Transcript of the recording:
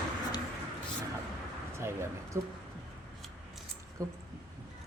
นะครับ ใส่แบบนี้กึ๊บ กึ๊บ